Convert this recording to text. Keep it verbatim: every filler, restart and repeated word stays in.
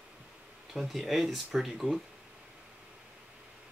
twenty-eight is pretty good.